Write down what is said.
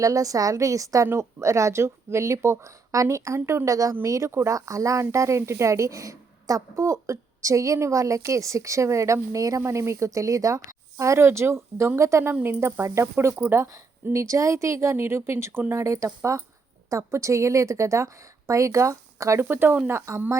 నెలల శాలరీ ఇస్తాను రాజు, వెళ్ళిపో అని అంటుండగా, మీరు కూడా అలా అంటారేంటి డాడీ? తప్పు చెయ్యని వాళ్ళకి శిక్ష వేయడం నేరమని మీకు తెలీదా? ఆ రోజు దొంగతనం నింద పడ్డప్పుడు కూడా నిజాయితీగా నిరూపించుకున్నాడే తప్ప తప్పు చేయలేదు కదా. పైగా కడుపుతో ఉన్న అమ్మాయి.